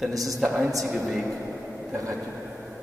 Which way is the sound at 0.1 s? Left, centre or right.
Right.